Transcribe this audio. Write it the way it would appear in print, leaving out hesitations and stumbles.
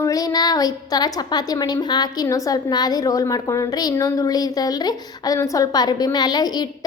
ಉಳ್ಳಿನ ಈ ಥರ ಚಪಾತಿ ಮಣಿ ಹಾಕಿ ಇನ್ನೊಂದು ಸ್ವಲ್ಪ ನಾದಿ ರೋಲ್ ಮಾಡ್ಕೊಂಡ್ರಿ. ಇನ್ನೊಂದು ಉಳ್ಳಿ ಇರ್ತದಲ್ರಿ, ಅದನ್ನೊಂದು ಸ್ವಲ್ಪ ಅರ್ಬಿ ಮೇಲೆ ಇಟ್ಟು.